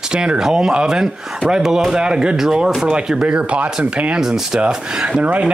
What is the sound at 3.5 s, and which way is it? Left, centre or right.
Speech, right.